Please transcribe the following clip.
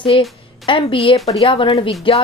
से MBA पर्यावरण विज्ञान।